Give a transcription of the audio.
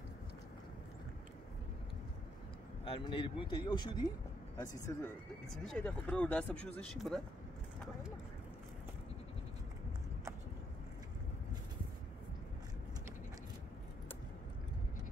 ارمن ایری بوین تری او شدی؟ هستی سر چیزی چه خب برو دست بشوزشی برو.